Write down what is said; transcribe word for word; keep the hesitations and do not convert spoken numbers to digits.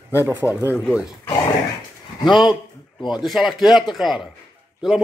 Vem pra fora, vem os dois. Não, ó, deixa ela quieta, cara. Pelo amor.